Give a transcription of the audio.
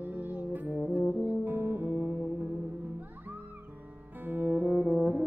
(no speech)